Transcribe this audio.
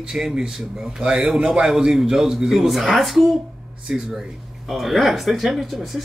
Championship, bro. Like, nobody was even joking because it was high school? Sixth grade. Oh, yeah, state championship in sixth.